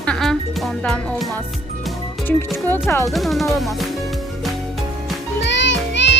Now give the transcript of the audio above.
Aa, ondan olmaz. Çünkü çikolata aldın, onu alamazsın.